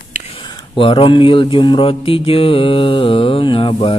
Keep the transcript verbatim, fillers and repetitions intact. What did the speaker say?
Wa ramyul jumrati jeung.